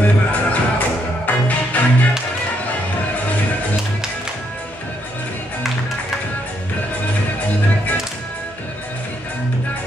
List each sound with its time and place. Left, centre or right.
0.0 s music: left